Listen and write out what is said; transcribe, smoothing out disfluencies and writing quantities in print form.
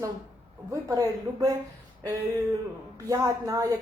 Випере любе п'ятна.